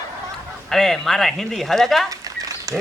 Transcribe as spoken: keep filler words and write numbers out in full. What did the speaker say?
હવે મારા હિન્દી હલેગા?